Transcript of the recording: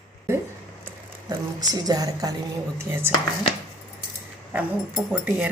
இந்த மிக்சி ஜாரை கழுவி ஊற்றியாச்சுங்க. நம்ம உப்பு போட்டு.